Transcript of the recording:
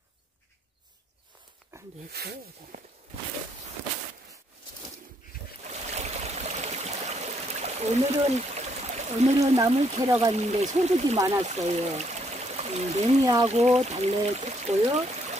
됐어요. 오늘은 나물 캐러 갔는데 소득이 많았어요. 냉이하고 달래 캤고요.